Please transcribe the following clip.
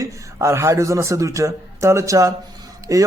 আর hydrogen আছে দুইটা, তাহলে 4। এই।